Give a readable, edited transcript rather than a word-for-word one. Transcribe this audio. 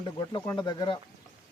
గొట్లకొండ దగ్గర.